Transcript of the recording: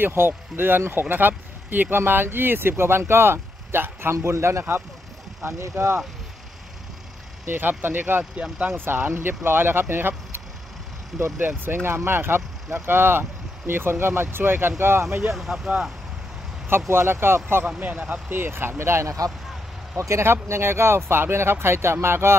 6 เดือน 6 นะครับ อีกประมาณ 20 กว่าวันก็จะทำบุญแล้วนะครับ ตอนนี้ก็ นี่ครับ ตอนนี้ก็เตรียมตั้งศาลเรียบร้อยแล้วครับเห็นไหมครับ โดดเด่นสวยงามมากครับ แล้วก็มีคนก็มาช่วยกันก็ไม่เยอะนะครับ ก็ครอบครัวแล้วก็พ่อกับแม่นะครับ ที่ขาดไม่ได้นะครับ โอเคนะครับ ยังไงก็ฝากด้วยนะครับ ใครจะมาก็